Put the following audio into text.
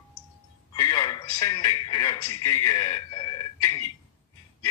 佢又聲明佢有自己嘅經驗。